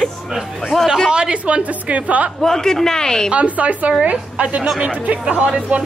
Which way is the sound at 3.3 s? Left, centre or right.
Right.